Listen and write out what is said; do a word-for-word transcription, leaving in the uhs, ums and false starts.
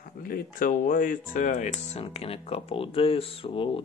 Little later, I think in a couple days, we'll